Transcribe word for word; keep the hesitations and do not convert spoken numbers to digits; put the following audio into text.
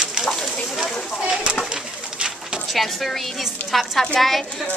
Chancellor Reed, he's top, top guy.